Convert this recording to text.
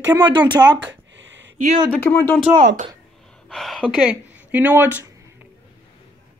Camera don't talk. Yeah, the camera don't talk. Okay, you know what?